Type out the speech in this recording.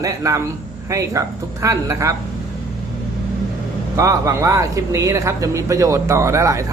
แนะนำให้กับทุกท่านนะครับ ก็หวังว่าคลิปนี้นะครับจะมีประโยชน์ต่อหลายๆท่าน